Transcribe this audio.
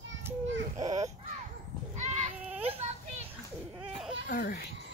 All right.